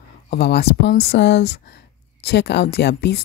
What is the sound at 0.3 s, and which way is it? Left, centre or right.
Speech, left.